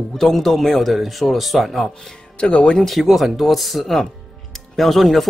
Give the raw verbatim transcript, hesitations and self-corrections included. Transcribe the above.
股东都没有的人说了算啊。这个我已经提过很多次啊。比方说你的父。